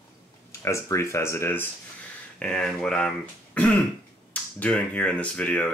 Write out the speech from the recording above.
As brief as it is. And what I'm doing here in this video